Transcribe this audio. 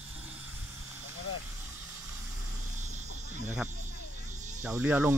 นี่นะครับ จะเอาเรือลง